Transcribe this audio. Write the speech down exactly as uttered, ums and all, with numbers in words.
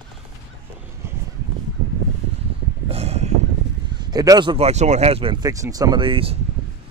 It does look like someone has been fixing some of these.